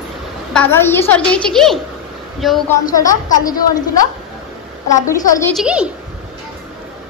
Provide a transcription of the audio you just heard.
ବାବା, ଇଏ ସରିଯାଇଛି କି? ଯୋଉ କ'ଣ ସେଇଟା କାଲି ଯୋଉ ଆଣିଥିଲ, ରାବିଡ଼ି ସରିଯାଇଛି କି?